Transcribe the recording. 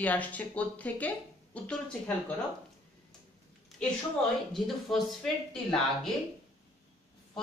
আসছে কোত্থেকে? উত্তর হচ্ছে, খেয়াল করো, এ সময় যেহেতু ফসফেটটি লাগে।